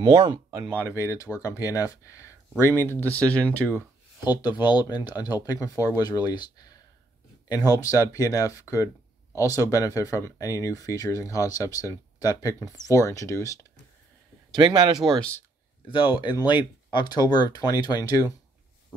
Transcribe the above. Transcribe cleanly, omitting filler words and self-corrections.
More unmotivated to work on PNF, Ray made the decision to halt development until Pikmin 4 was released, in hopes that PNF could also benefit from any new features and concepts that Pikmin 4 introduced. To make matters worse, though, in late October of 2022,